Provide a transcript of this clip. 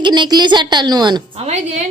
నెక్లీస్ అట్టాలి నువ్వు అను. అమ్మ, ఇది.